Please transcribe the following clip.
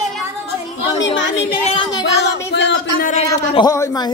Oh, mi mami me hubiera negado a mí siendo tan fea. Oh, imagínate.